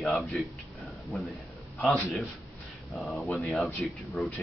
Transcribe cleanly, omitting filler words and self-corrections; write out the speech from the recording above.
object, when the positive, when the object rotates.